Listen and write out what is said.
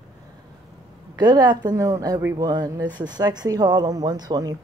Good afternoon, everyone. This is Sexy Harlem 124.